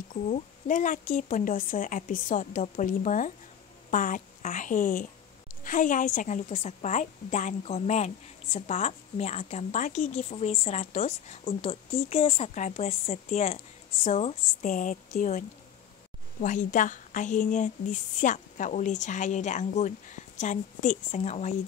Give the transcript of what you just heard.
Ku Lelaki Pendosa episod 25 part akhir. Hai guys, jangan lupa subscribe dan komen sebab Mia akan bagi giveaway 100 untuk 3 subscriber setia. So, stay tune. Wahidah akhirnya disiapkan oleh Cahaya dan Anggun. Cantik sangat Wahidah.